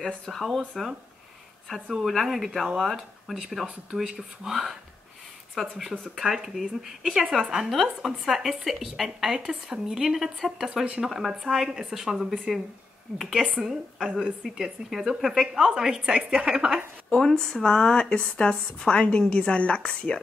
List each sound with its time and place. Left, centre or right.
0.3 s speech: centre
2.0 s speech: centre
3.6 s speech: centre
4.5 s speech: centre
17.1 s speech: centre